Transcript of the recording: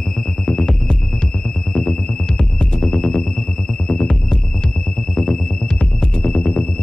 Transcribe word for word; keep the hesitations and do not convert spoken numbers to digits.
(no speech)